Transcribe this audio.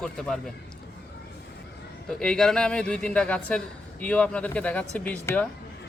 করতে পারবেন। তো এই কারণে আমি দুই তিনটা গাছের ইও আপনাদেরকে দেখাচ্ছি বীজ দেওয়া।